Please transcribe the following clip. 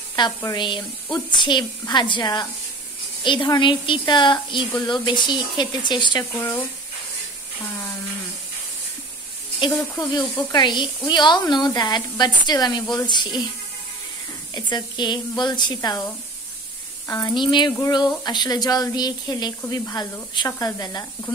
তারপরে উচ্ছে ভাজা, এই ধরনের তিতা ইগুলো বেশি খেতে চেষ্টা করো। এগুলো খুবই উপকারী। We all know that, but still আমি বলছি, it's okay, বলছি তাও। নিমের গুঁড়ো আসলে জল দিয়ে খেলে খুবই ভালো সকালবেলা ঘুম।